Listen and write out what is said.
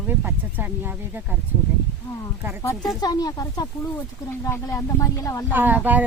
பச்சை சாணியாவே தான் கரைச்சி விட்றேன். பச்சை சாணியா கரைச்சா புழு வச்சுக்கிறோங்கிறாங்களே, அந்த மாதிரி எல்லாம் வரல.